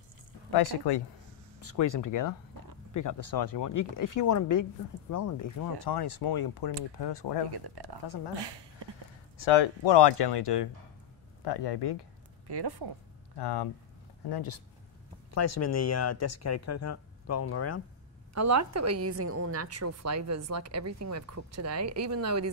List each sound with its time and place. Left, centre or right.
0.5 s speech: left
1.7 s speech: left
7.5 s speech: right
9.4 s speech: left
12.4 s speech: right
13.4 s speech: left
15.3 s speech: left
18.3 s a woman's voice: right